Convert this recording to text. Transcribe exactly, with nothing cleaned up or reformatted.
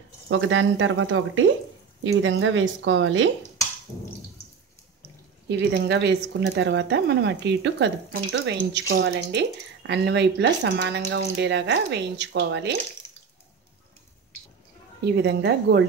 ఒకదాని తర్వాత ఒకటి ఈ విధంగా వేసుకోవాలి. ఈ విధంగా వేసుకున్న తర్వాత మనం అటు ఇటు కదుపుకుంటూ వేయించుకోవాలండి. అన్ని వైపులా సమానంగా ఉండేలాగా వేయించుకోవాలి. ఈ విధంగా గోల్డెన్.